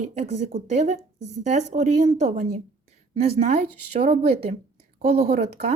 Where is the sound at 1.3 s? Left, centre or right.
Right.